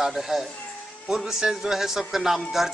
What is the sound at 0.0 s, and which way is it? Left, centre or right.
Speech, centre.